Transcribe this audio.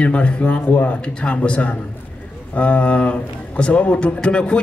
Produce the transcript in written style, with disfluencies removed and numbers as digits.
Ni marafiki wangu wa kitambo sana. Kwa sababu tumekuja.